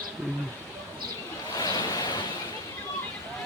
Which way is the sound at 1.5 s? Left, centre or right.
Left.